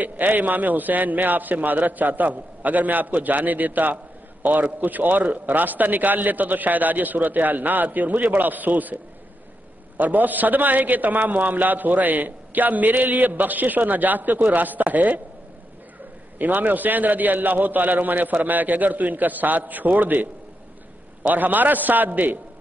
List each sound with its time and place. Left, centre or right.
0.0 s a man's voice: right
16.3 s a man's voice: right